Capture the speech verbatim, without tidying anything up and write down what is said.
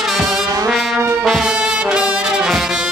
(no speech)